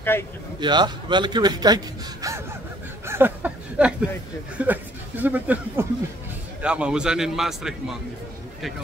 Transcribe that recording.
Kijken. Ja, welke weer? Kijk. Echt, je zit mijn telefoon. Ja man, we zijn in Maastricht, man. Kijk.